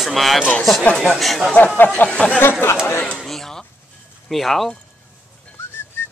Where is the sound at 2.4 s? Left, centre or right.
Left.